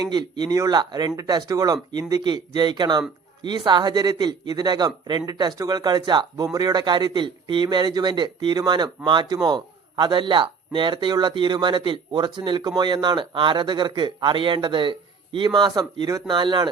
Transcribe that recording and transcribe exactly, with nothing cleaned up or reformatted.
എങ്കിൽ ഇനിയുള്ള രണ്ട് ടെസ്റ്റുകളും ഇന്ത്യക്ക് ജയിക്കണം. ഈ സാഹചര്യത്തിൽ ഇതിനകം രണ്ട് ടെസ്റ്റുകൾ കളിച്ച ബുംറയുടെ കാര്യത്തിൽ ടീം മാനേജ്മെന്റ് തീരുമാനം മാറ്റുമോ, അതല്ല നേരത്തെയുള്ള തീരുമാനത്തിൽ ഉറച്ചു നിൽക്കുമോ എന്നാണ് ആരാധകർക്ക് അറിയേണ്ടത്. ഈ മാസം ഇരുപത്തിനാലിനാണ്.